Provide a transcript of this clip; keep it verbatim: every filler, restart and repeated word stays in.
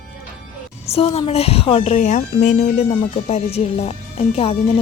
So നമ്മൾ order ചെയ്യാം. മെനുവിൽ നമുക്ക് പരിചയമുള്ള, എനിക്ക് ആദ്യം തന്നെ.